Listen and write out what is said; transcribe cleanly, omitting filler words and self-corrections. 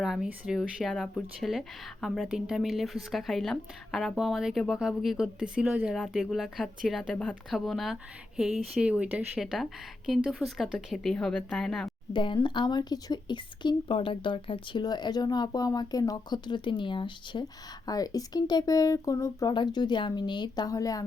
আমি, শ্রেয়সী আর আপুর ছেলে, আমরা তিনটা মিলে ফুচকা খাইলাম। আর আপু আমাদেরকে বকাবকি করতেছিল যে রাতে এগুলা খাচ্ছি, রাতে ভাত খাবো না, হেই সেই ওইটা সেটা, কিন্তু ফুচকা তো খেতেই হবে, তাই না? দেন আমার কিছু স্কিন প্রোডাক্ট দরকার ছিল, এজন্য আপু আমাকে নক্ষত্রতে নিয়ে আসছে। আর স্কিন টাইপের কোনো প্রোডাক্ট যদি আমি নিই তাহলে আমি